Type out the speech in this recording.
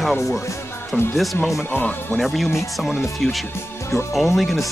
How it'll work. From this moment on, whenever you meet someone in the future, you're only going to